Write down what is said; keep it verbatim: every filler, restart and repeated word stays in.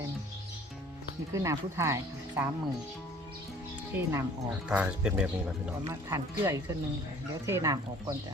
นี่คือน้ำผู้ถ่ายค่ะสามมือ เทน้ำออก ตาเป็นแบบนี้แหละพี่น้อง มาทานเกลืออีกคนนึงค่ะเดี๋ยวเทน้ำออกก่อนจ้ะ